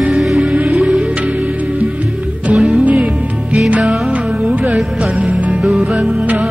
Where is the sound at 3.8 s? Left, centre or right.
Centre.